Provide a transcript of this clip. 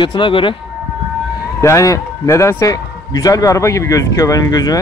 Fiyatına göre yani nedense güzel bir araba gibi gözüküyor benim gözüme.